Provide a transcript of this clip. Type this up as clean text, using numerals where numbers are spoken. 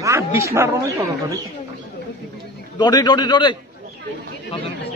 Bisma romoi to. Dori, dori, dori.